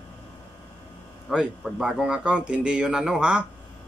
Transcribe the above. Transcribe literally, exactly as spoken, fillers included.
Oy, pag bagong account, hindi yun ano ha.